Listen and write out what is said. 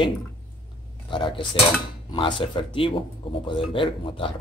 Para que sea más efectivo, como pueden ver, como está.